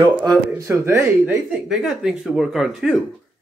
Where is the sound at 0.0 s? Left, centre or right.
Right.